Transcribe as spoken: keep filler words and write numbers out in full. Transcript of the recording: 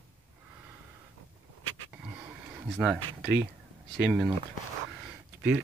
Не знаю, три-семь минут. Теперь.